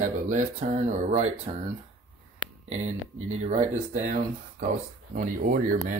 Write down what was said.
Have a left turn or a right turn, and you need to write this down because when you order your